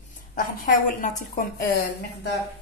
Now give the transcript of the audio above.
راح نحاول نعطي لكم المقدار.